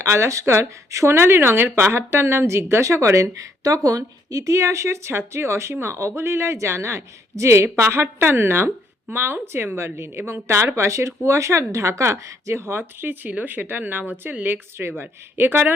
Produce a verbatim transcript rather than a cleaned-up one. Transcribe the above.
আলাস্কার সোনালি রঙের পাহাড়টার নাম জিজ্ঞাসা করেন, তখন ইতিহাসের ছাত্রী অসীমা অবলীলায় জানায় যে পাহাড়টার নাম মাউন্ট চেম্বারলিন এবং তার পাশের কুয়াশার ঢাকা যে হ্রদটি ছিল সেটার নাম হচ্ছে লেক স্ট্রেবার। এ কারণে।